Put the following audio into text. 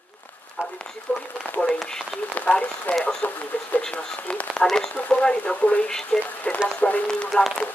Aby při pohybu v kolejišti dbali své osobní bezpečnosti a nevstupovali do kolejiště před zastavením vlaku.